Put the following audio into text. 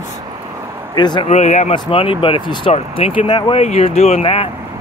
Isn't really that much money, but if you start thinking that way, you're doing that.